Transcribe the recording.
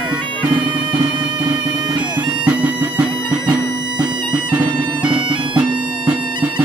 (no speech)